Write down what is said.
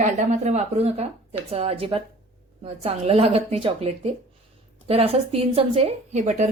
डालडा मात्र वापरू नका, त्याचं अजिबात चांगलं लागत नाही चॉकलेट ते. तर असंच 3 चमचे हे बटर.